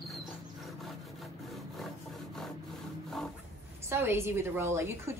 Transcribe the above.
So easy with a roller. You could